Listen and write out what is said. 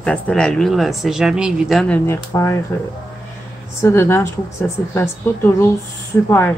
Pastels à l'huile, c'est jamais évident de venir faire ça dedans. Je trouve que ça s'efface pas toujours super.